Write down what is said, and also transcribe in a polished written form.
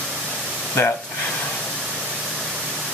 That.